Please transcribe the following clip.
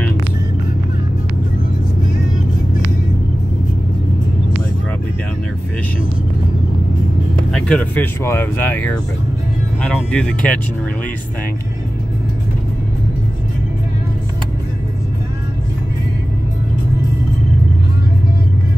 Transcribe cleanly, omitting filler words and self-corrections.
Somebody probably down there fishing. I could have fished while I was out here, but I don't do the catch and release thing.